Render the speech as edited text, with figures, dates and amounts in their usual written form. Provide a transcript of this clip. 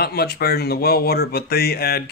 Not much better than the well water, but they add